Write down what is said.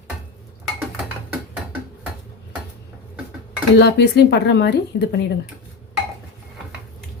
எல்லா பீஸ்லேயும் படுற மாதிரி இது பண்ணிவிடுங்க.